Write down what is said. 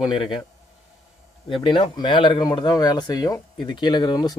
பண்ணியிருக்கேன். இது எப்படின்னா மேலே இருக்கிற மட்டும் தான் வேலை செய்யும், இது கீழே இருக்கிறது வந்து.